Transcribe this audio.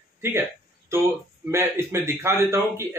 ठीक है, तो मैं इसमें दिखा देता हूं कि।